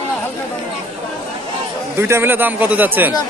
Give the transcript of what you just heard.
দুইটা মিলে দাম কত যাচ্ছেন?